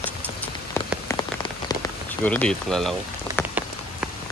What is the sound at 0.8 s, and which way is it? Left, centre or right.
Rain on surface, centre.